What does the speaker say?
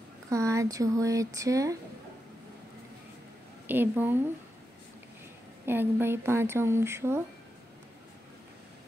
কাজ হয়েছে এবং 1/5 অংশ।